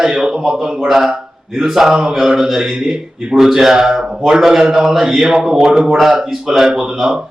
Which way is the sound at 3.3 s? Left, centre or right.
Centre.